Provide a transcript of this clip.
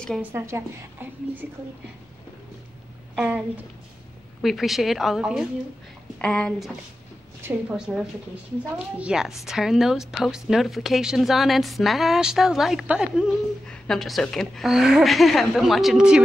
Instagram, Snapchat, and Musical.ly. And we appreciate all of you. And turn post notifications on. Yes, turn those post notifications on and smash the like button. No, I'm just joking. I've been watching too